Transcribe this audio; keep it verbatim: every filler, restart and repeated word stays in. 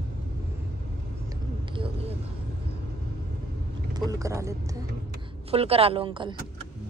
टंकी हो गई है, फुल करा लेते हैं, फुल करा लो अंकल।